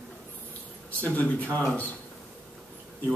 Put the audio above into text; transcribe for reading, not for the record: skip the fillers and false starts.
Simply because you